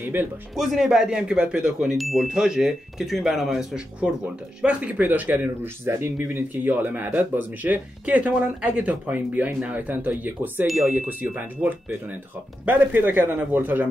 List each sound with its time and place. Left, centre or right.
0.0 s speech: right
0.6 s speech: centre
2.0 s speech: centre
2.2 s speech: centre
4.6 s speech: centre
5.4 s speech: right
6.1 s speech: right